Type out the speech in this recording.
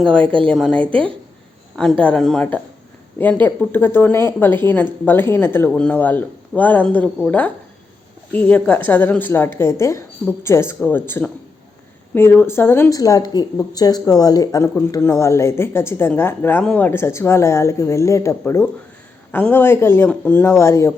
అంగవైకల్యం అని అయితే అంటారనమాట. అంటే పుట్టుకతోనే బలహీనతలు ఉన్నవాళ్ళు వారందరూ కూడా ఈ యొక్క సదరం స్లాట్కి అయితే బుక్ చేసుకోవచ్చును. మీరు సదరం స్లాట్కి బుక్ చేసుకోవాలి అనుకుంటున్న వాళ్ళైతే ఖచ్చితంగా గ్రామ వార్డు సచివాలయాలకి వెళ్ళేటప్పుడు అంగవైకల్యం ఉన్నవారి యొక్క.